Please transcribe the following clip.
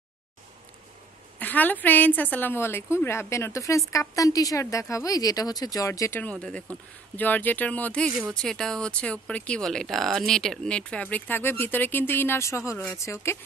Hello friends, আসসালামু আলাইকুম, রাব্বিয়ান। তো ফ্রেন্ডস, কাপ্তান টি শার্ট দেখাবো। এই যে এটা হচ্ছে জর্জেটের মধ্যে, দেখুন জর্জেটের মধ্যে এই যে হচ্ছে এটা হচ্ছে উপরে কি বলে এটা নেট ফ্যাব্রিক থাকবে, ভিতরে কিন্তু ইনার সহ রয়েছে। ওকে।